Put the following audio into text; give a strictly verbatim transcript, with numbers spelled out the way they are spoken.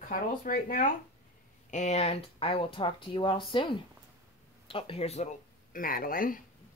Cuddles right now, and I will talk to you all soon. Oh, here's little Madeline.